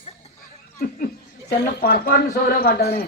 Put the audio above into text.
చిన్న పొరపాటున సోలో పడ్డాను.